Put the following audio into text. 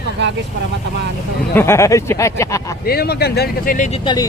Paghagis para matamaan ito. Hindi naman maganda kasi legit na legit.